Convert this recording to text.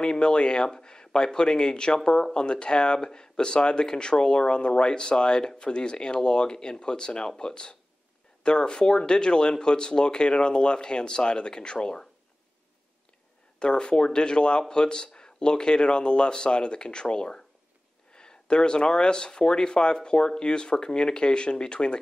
Milliamp by putting a jumper on the tab beside the controller on the right side for these analog inputs and outputs. There are four digital inputs located on the left-hand side of the controller. There are four digital outputs located on the left side of the controller. There is an RS-485 port used for communication between the